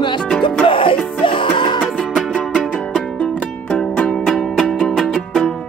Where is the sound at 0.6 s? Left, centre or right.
Left.